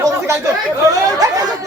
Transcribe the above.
বলতেছি গাড়ি তোল।